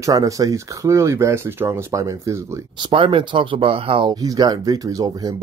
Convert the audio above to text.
Trying to say he's clearly vastly stronger than Spider-Man physically. Spider-Man talks about how he's gotten victories over him,